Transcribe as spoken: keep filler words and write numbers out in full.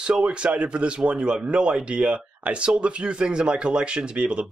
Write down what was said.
So excited for this one, you have no idea. I sold a few things in my collection to be able to